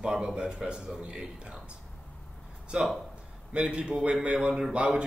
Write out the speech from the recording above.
Barbell bench press is only 80 pounds. So, many people may wonder, why would you